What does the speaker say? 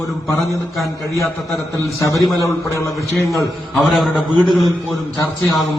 പോലും പറഞ്ഞു നിൽക്കാൻ കഴിയാത്ത തരത്തിൽ ശബരിമല ഉൾപ്പെടെയുള്ള വിഷയങ്ങൾ അവരവരുടെ വീടുകളിൽ പോലും ചർച്ചയാകും.